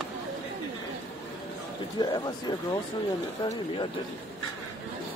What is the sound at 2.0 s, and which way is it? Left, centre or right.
Speech, centre.